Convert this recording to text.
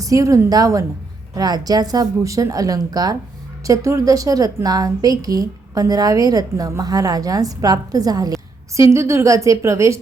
तुलसीवृंदावन राज्याचा भूषण अलंकार चतुर्दश रत्नांपैकी 15वे रत्न महाराजांस प्राप्त झाले. सिंधुदुर्गाचे प्रवेश.